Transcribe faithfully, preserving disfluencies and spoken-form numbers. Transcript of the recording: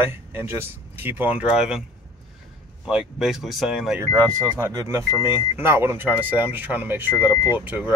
And just keep on driving. Like basically saying that your garage sale's not good enough for me. Not what I'm trying to say. I'm just trying to make sure that I pull up to a garage.